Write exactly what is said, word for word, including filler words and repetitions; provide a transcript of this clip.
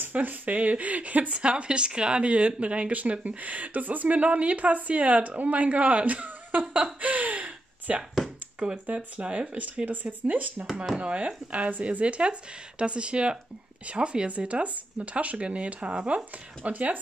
Für ein Fail. Jetzt habe ich gerade hier hinten reingeschnitten. Das ist mir noch nie passiert. Oh mein Gott. Tja, gut, that's life. Ich drehe das jetzt nicht nochmal neu. Also ihr seht jetzt, dass ich hier, ich hoffe, ihr seht das, eine Tasche genäht habe. Und jetzt